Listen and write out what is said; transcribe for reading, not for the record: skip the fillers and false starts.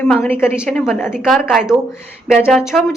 માંગણી કરી છે અને વન અધિકાર કાયદો 2006 મુજબ.